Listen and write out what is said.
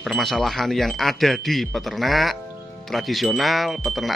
Permasalahan yang ada di peternak tradisional, peternak.